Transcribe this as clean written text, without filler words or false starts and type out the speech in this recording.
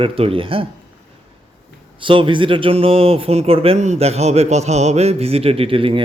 তৈরি। হ্যাঁ, সো ভিজিটের জন্য ফোন করবেন, দেখা হবে, কথা হবে, ভিজিটের ডিটেলিংয়ে।